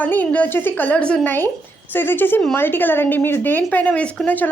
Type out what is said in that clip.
ఇందులో వచ్చేసి కలర్స్ ఉన్నాయి. సో ఇది వచ్చేసి మల్టీ కలర్ అండి. మీరు దేనిపైన వేసుకున్నా చాలా.